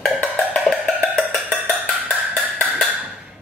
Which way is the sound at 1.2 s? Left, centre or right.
Left.